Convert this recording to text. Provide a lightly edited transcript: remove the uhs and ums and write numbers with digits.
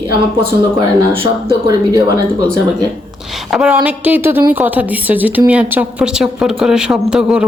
আমার পছন্দ করে না, শব্দ করে ভিডিও বানাতে বলছে আমাকে। আবার অনেককেই তো তুমি কথা দিচ্ছ যে তুমি আর চপ্পর চপ্পর করে শব্দ করো।